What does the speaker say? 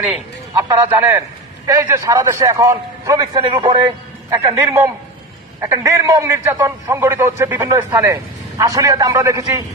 আপনারা জানেন, এই যে সারা দেশে এখন শ্রমিক শ্রেণীর উপরে একটা নির্মম নির্যাতন সংঘটিত হচ্ছে বিভিন্ন স্থানে। আশুলিয়াতে আমরা দেখেছি।